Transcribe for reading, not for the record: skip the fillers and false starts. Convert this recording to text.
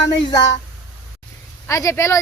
નહીં જા. આજે પેલો.